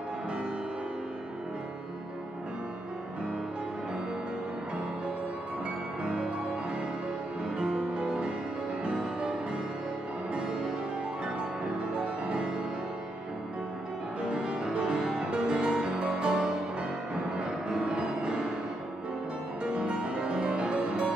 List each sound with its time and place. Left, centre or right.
6.0 s music: right
14.2 s music: right
19.6 s music: right